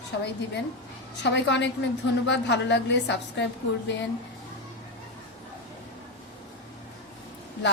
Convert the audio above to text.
সবাই দিবেন। সবাইকে অনেক অনেক ধন্যবাদ। ভালো লাগলে সাবস্ক্রাইব করবেন।